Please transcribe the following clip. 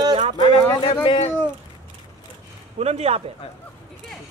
यहाँ पे लेफ्ट में पूनम जी यहाँ पे।